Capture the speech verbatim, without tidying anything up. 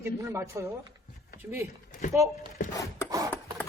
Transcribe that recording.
이렇게 눈을 맞춰요. 준비, 고!